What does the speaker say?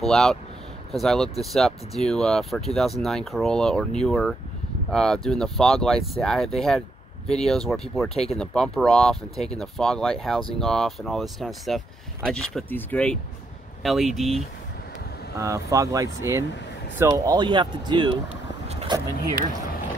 Out because I looked this up to do for 2009 Corolla or newer, doing the fog lights. They had videos where people were taking the bumper off and taking the fog light housing off and all this kind of stuff. I just put these great LED fog lights in. So all you have to do, come in here.